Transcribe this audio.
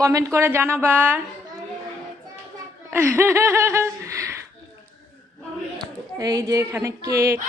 Comment করে জানাবা। এই যে এখানে কেক।